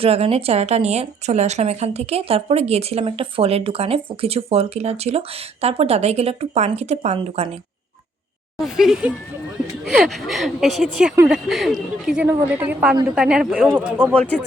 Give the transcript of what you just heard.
ড্রাগনের চারাটা নিয়ে চলে আসলাম এখান থেকে। তারপরে গিয়েছিলাম একটা ফলের দোকানে, কিছু ফল কেনার ছিল। তারপর দাদাই গেল একটু পান খেতে পান দোকানে। এসেছি আমরা, কি যেন বলে এটাকে, পান দোকানে। আর ও বলছে।